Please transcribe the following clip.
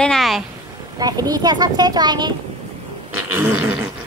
Đây này, lại phải đi theo sắp xếp cho anh ấy.